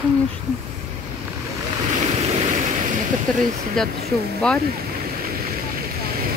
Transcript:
Конечно. Некоторые сидят еще в баре.